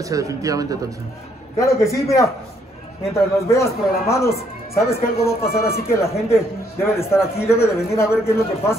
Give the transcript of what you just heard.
Definitivamente, Toxin. Claro que sí, mira, mientras nos veas programados, sabes que algo va a pasar, así que la gente debe de estar aquí, debe de venir a ver qué es lo que pasa.